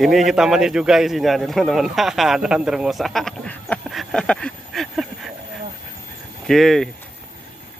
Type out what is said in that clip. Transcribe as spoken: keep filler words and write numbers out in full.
Ini hitam manis juga isinya nih teman-teman. Dalam termos. Oke.